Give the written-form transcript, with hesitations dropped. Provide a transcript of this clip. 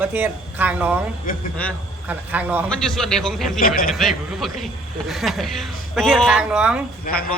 ประเทศคางน้อง ฮะ คางน้อง มันอยู่ส่วนใดของแผนที่ประเทศไทยกูก็บ่เคย ประเทศคางน้อง ทางน้